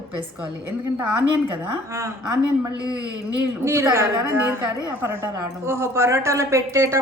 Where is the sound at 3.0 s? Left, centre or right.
Right.